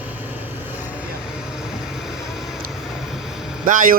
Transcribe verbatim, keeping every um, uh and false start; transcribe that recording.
ได้อยู่.